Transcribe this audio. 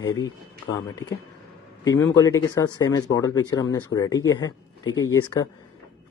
Heavy काम है, ठीक है। प्रीमियम क्वालिटी के साथ same as model picture हमने इसको रेडी किया है, ठीक है। ये इसका।